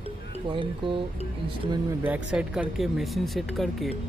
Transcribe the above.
Point को instrument में back side करके मशीन सेट करके।